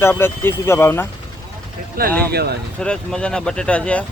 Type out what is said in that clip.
આપણે 30 રૂપિયા ભાવના. કેટલા લઈ જવાની? સરસ મજાના બટેટા છે.